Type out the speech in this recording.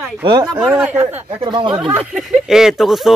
এ তোকে।